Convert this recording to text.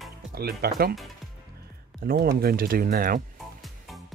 Put that lid back on, and all I'm going to do now